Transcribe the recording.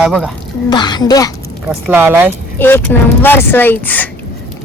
बघा. भांड्या. कसला आलाय. एक नंबर साईज.